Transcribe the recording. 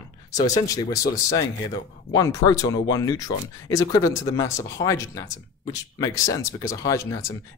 So essentially we're sort of saying here that one proton or one neutron is equivalent to the mass of a hydrogen atom, which makes sense because a hydrogen atom